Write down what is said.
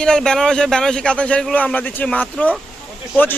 বেনারসি কাতান শাড়িগুলো আমরা দিচ্ছি মাত্র 25।